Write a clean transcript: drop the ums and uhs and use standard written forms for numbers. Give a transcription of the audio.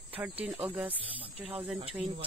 13 August 2020.